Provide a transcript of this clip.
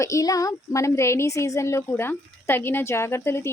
ఇలా మనం రైనీ సీజన్లో కూడా తగిన జాగ్రత్తలు.